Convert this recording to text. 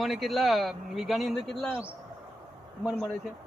અને કેટલા વીઘાની અંદર કેટલા મણ મળે છે?